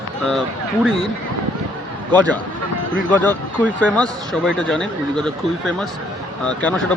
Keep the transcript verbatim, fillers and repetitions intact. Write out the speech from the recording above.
পুরীর গজা, পুরীর গজা খুবই ফেমাস, সবাই এটা জানে, পুরীর গজা খুবই ফেমাস। কেন সেটা।